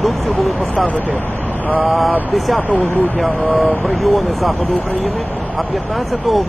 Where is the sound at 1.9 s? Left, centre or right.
Centre.